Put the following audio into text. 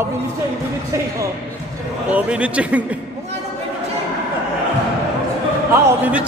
Binicheng, Binicheng. Oh, Binicheng. Ah, oh, Binicheng.